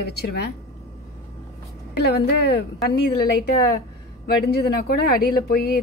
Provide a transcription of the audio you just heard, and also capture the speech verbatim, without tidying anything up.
வச்சுருவேன். இதில் வந்து தண்ணி இதில் லைட்டாக வடிஞ்சதுன்னா கூட அடியில் போய்.